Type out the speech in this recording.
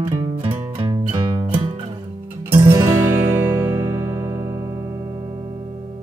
(no speech)